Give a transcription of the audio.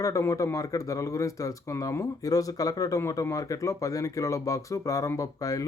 Tomato market ధరల గురించి తెలుసుకుందాము. ఈరోజు కలకడ టమోటా మార్కెట్లో 15 కిలోల బాక్సు ప్రారంభ కాయలు.